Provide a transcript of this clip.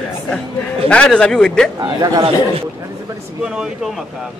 Kakati biwedde.